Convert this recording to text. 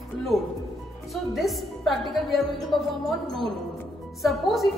Load. So this practical we are going to perform on no load. Suppose if